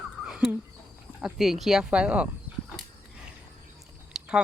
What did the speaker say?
เอาตีนเคลียร์ไฟออก